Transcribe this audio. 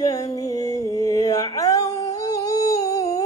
جميعا.